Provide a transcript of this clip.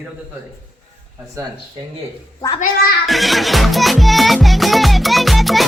નીરવ જતો રે. હસન ટેંગે.